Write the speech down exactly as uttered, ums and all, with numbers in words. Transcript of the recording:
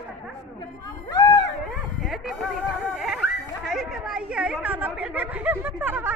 हे टिपुरी है, है कराई है काला पेटे में।